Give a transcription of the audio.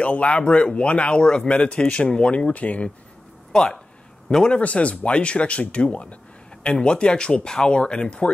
Elaborate 1 hour of meditation morning routine, but no one ever says why you should actually do one and what the actual power and importance.